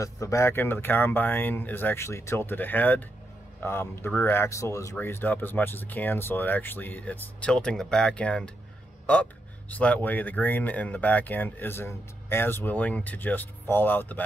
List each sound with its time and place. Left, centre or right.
0.0 s speech: left
0.5 s speech: left
4.5 s speech: left
5.0 s speech: left